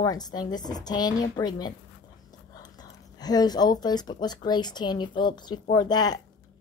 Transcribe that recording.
Lawrence thing. This is Tanya Brigman, whose old Facebook was Grace Tanya Phillips. Before that,